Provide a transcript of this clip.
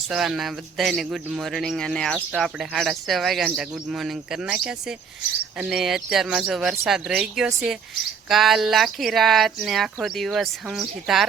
સવારના બધાને good morning. અને આજ તો આપણે 6:30 વાગ્યા ગુડ મોર્નિંગ કરી નાખ્યા છે. અને અત્યારમાં જો વરસાદ રહી ગયો છે. કાલ આખી રાત ને આખો દિવસ હમુથી ધાર.